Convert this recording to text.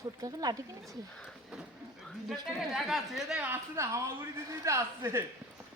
ছোটকাকে লাঠি কিনেছি। দেখাচ্ছে, দেখ আসছে না, হামাগুড়ি দিতে দিতে আসছে।